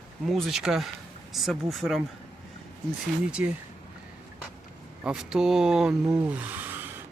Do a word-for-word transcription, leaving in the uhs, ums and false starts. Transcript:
Музичка з сабвуфером Infinity. Авто, ну.